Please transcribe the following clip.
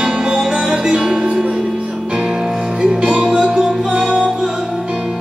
Mon avis, et pour me comprendre.